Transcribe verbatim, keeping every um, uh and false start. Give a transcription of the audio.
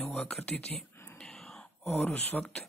हुआ करती थी और उस वक्त।